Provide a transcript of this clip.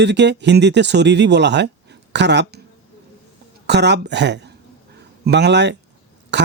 শরীরকে হিন্দিতে শরীরই বলা হয়। খারাপ, খারাপ হ্যাঁ। বাংলায়।